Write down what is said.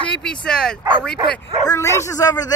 Sheepy said, her leash is over there.